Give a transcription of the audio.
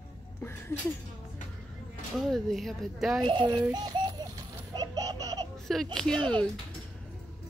Oh, they have a diaper. So cute.